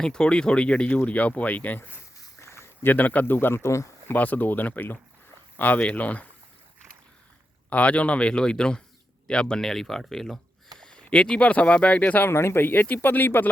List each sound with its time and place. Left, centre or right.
0.0 s speech: centre
2.4 s a sound: left
2.8 s speech: left
4.1 s speech: left
7.7 s speech: centre
12.3 s speech: left